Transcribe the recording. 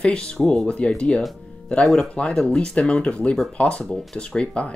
Faced school with the idea that I would apply the least amount of labor possible to scrape by.